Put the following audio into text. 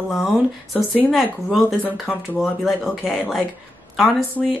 Alone. So seeing that growth is uncomfortable. I'll be like, okay, like honestly,